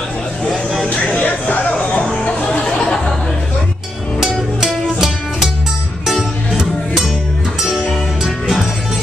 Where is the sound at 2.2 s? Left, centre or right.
Left.